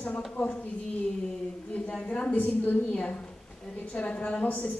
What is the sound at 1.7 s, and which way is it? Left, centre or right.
Speech, left.